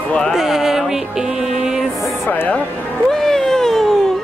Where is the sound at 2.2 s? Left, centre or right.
Left.